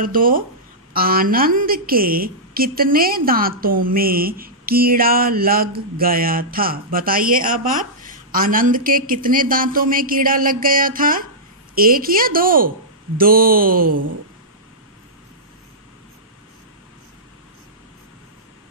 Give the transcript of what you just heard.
2, आनंद के कितने दांतों में कीड़ा लग गया था? बताइए अब आप, आनंद के कितने दांतों में कीड़ा लग गया था? एक या दो? दो।